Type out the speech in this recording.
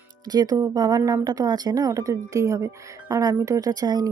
যেহেতু বাবার নামটা তো আছে না, ওটা তো দিতেই হবে। আর আমি তো এটা চাইনি।